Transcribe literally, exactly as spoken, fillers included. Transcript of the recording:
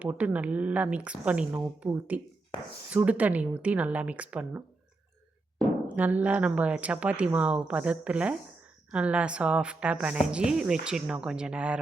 போட்டு நல்லா மிக்ஸ் பண்ணிடணும். உப்பு ஊற்றி, சுடு தண்ணி ஊற்றி நல்லா மிக்ஸ் பண்ணணும். நல்லா நம்ம சப்பாத்தி மாவு பதத்தில் நல்லா சாஃப்டாக பிணைஞ்சி வச்சிடணும் கொஞ்சம் நேரம்.